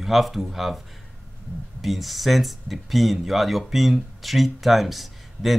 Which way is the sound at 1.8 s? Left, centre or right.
Centre.